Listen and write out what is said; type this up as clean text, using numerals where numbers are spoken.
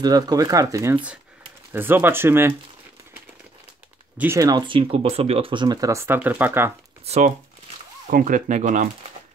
Dodatkowe karty, więc zobaczymy dzisiaj na odcinku, bo sobie otworzymy teraz starter packa, co konkretnego nam